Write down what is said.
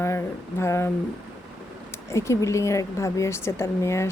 একই বিল্ডিংয়ের এক ভাবি আসছে, তার মেয়ে।